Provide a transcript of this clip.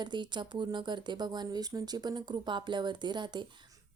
तर ती इच्छा पूर्ण करते. भगवान विष्णूंची पण कृपा आपल्यावरती राहते.